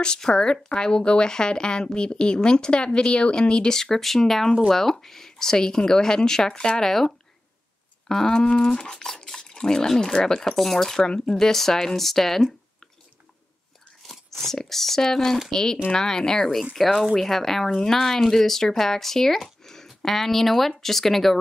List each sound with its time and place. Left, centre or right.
0.0 s speech: centre
14.0 s speech: centre
16.7 s speech: centre